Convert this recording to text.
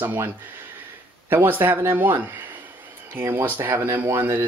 Someone that wants to have an M1 and wants to have an M1 that